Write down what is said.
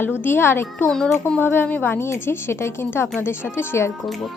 আলু দিয়ে আর একটু অন্যরকমভাবে আমি বানিয়েছি, সেটাই কিন্তু আপনাদের সাথে শেয়ার করব।